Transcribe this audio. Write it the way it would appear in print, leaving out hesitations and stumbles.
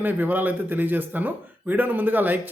వివరాలు అయితే తెలియజేస్తాను. వీడియోను ముందుగా లైక్.